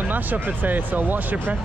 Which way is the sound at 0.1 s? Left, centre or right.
Right.